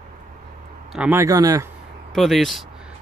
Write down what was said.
Am I gonna put this?